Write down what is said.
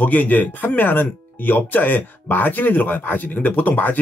거기에 이제 판매하는 이 업자에 마진이 들어가요. 마진이. 근데 보통 마진